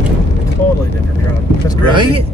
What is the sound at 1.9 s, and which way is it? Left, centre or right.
Speech, centre.